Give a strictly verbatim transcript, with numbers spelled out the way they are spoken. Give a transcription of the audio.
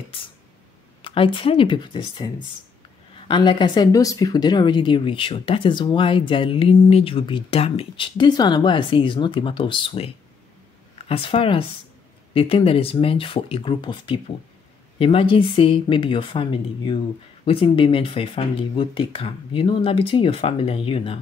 I tell you people these things. And like I said, those people, they're already dey rich. That is why their lineage will be damaged. This one, what I say, is not a matter of swear. As far as the thing that is meant for a group of people, imagine, say, maybe your family, you waiting be meant for a family, you go take am. You know, now between your family and you now.